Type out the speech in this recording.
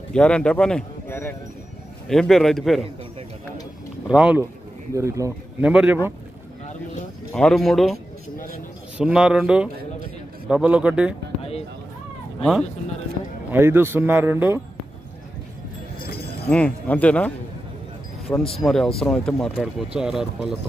Guarantee పని? ఏం పేరు రైతు పేరు? రాములు. మీరు ఇట్లా నెంబర్ చెప్పు. 6302 11 502. అంతేనా ఫ్రెండ్స్? మరి అవసరం అయితే మాట్లాడుకోవచ్చు. 6 6 పళ్ళతో.